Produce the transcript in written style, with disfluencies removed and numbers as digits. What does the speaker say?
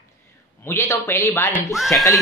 मुझे तो पहली बार इनकी शक्ल ही।